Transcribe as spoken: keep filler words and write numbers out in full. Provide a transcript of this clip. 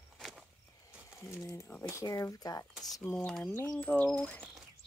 And then over here we've got some more mango.